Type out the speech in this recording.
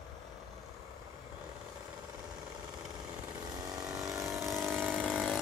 (no speech)